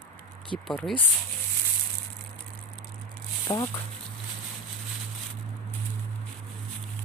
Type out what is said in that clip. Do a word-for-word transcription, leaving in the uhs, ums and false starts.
Кіпарис. Так.